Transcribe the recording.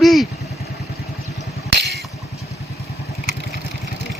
Di.